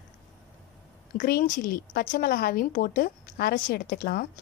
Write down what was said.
Green chilli பச்சை மிளகாவையும் போட்டு அரைச்சி எடுத்துக்கலாம்.